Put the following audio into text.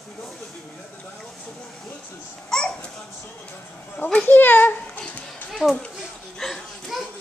Over here. Oh.